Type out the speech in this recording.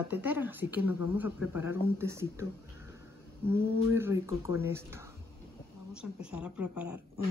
Tetera, así que nos vamos a preparar un tecito muy rico con esto. Vamos a empezar a preparar.